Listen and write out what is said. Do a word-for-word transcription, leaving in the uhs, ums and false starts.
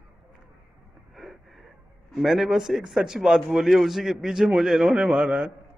मैंने बस एक सच बात बोली है, उसी के पीछे मुझे इन्होंने मारा है।